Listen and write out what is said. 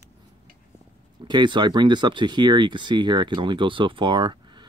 Okay, so I bring this up to here. You can see here I can only go so far.